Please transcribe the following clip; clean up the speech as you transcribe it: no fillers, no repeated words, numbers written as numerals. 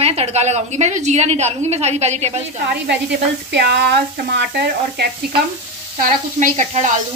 मैं तड़का लगाऊंगी, मैं तो जीरा नहीं डालूंगी, मैं सारी वेजिटेबल्स, प्याज, टमाटर और कैप्सिकम सारा कुछ मैं इकट्ठा डाल दूंगी।